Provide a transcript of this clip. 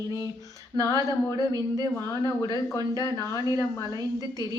நாதமொடு விந்து வான உடல்கொண்ட நானில மலைந்து திரி.